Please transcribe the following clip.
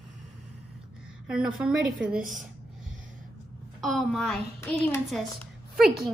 I don't know if I'm ready for this. Oh my, it even says freaking.